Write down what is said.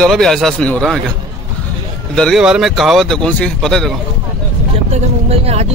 जरा भी एहसास नहीं हो रहा है क्या? डर के बारे में एक कहावत है, कौन सी पता है तेरे को? जब तक मुंबई में।